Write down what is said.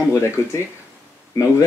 D'à côté m'a ouvert.